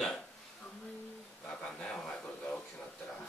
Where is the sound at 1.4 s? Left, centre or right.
Centre.